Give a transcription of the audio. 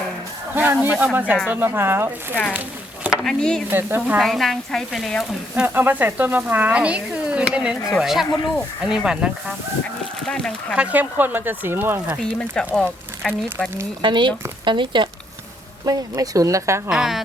ถ้าอันนี้เอามาใส่ต้นมะพร้าว จ้ะอันนี้ แต่ต้น สงสัยนางใช้ไปแล้ว เอามาใส่ต้นมะพร้าว อันนี้คือ ไม่เน้นสวย ชักมดลูก อันนี้หวานนางค อันนี้บ้านนางค ำถ้าเข้มข้นมันจะสีม่วงค่ะ สีมันจะออกอันนี้กว่านี้ อันนี้จะไม่ฉุนนะคะหอม